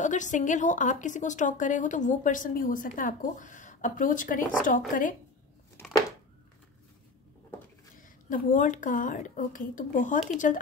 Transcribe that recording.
अगर सिंगल हो, आप किसी को स्टॉक कर रहे हो तो वो पर्सन भी हो सकता है आपको अप्रोच करे, स्टॉक करे। The world card, okay, तो बहुत ही जल्द।